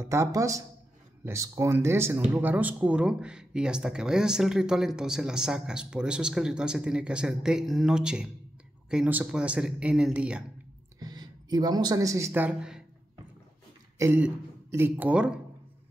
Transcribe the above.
La tapas, la escondes en un lugar oscuro y hasta que vayas a hacer el ritual entonces la sacas. Por eso es que el ritual se tiene que hacer de noche, ¿ok? No se puede hacer en el día. Y vamos a necesitar el licor.